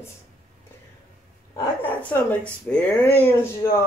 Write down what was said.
I got some experience, y'all.